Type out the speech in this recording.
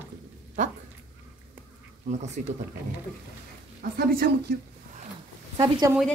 バック。お腹空いとったみたいね。あ、サビちゃんも来よ。サビちゃんもおいで。